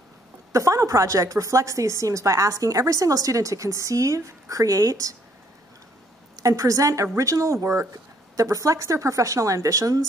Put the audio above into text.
The final project reflects these themes by asking every single student to conceive, create, and present original work that reflects their professional ambitions.